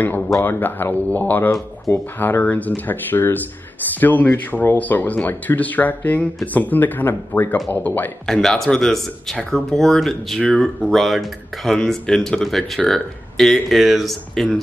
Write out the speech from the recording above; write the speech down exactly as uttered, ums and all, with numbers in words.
A rug that had a lot of cool patterns and textures, still neutral, so it wasn't like too distracting. It's something to kind of break up all the white. And that's where this checkerboard jute rug comes into the picture. It is